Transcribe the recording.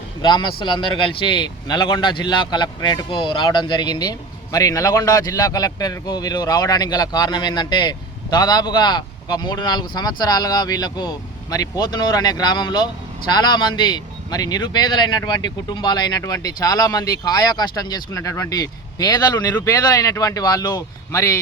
గ్రామస్తులందరూ కలిసి నల్గొండ జిల్లా కలెక్టరేట్కు రావడం జరిగింది. మరి నల్గొండ జిల్లా కలెక్టరేట్కు వీరు రావడానికి గల కారణం ఏంటంటే, దాదాపుగా ఒక 3-4 సంవత్సరాలుగా వీళ్లకు మరి పోతునూరు అనే గ్రామంలో చాలామంది మరి నిరుపేదలైనటువంటి కుటుంబాలైనటువంటి చాలామంది కాయా కష్టం చేసుకున్నటువంటి పేదలు, నిరుపేదలైనటువంటి వాళ్ళు మరి.